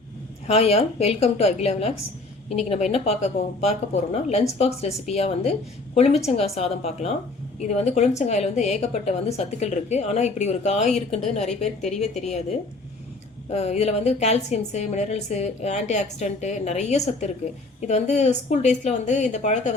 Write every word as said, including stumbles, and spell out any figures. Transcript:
Hi all, welcome to Akila Vlogs. இன்றைக்கி நம்ம என்ன பார்க்க போ பார்க்க போகிறோம்னா லஞ்ச் பாக்ஸ் ரெசிபியாக வந்து கொழுமிச்சங்காய் சாதம் பார்க்கலாம். இது வந்து கொழுமிச்சங்காயில் வந்து ஏகப்பட்ட வந்து சத்துக்கள் இருக்குது. ஆனால் இப்படி ஒரு காய் இருக்குன்றது நிறைய பேருக்கு தெரியவே தெரியாது. இதில் வந்து கால்சியம்ஸு, minerals, anti oxidant நிறைய சத்து இருக்குது. இது வந்து ஸ்கூல் டேஸில் வந்து இந்த பழத்தை.